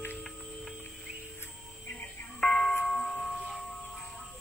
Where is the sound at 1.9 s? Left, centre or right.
Left.